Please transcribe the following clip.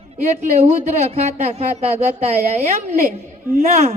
એટલે ઉધરા ખાતા ખાતા જતા રહ્યા એમ ને? ના.